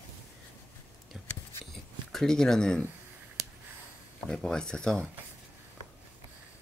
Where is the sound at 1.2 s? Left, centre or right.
Centre.